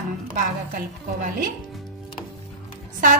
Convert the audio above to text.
బాగా కలుపుకోవాలి.